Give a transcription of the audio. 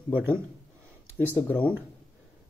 Button is the ground.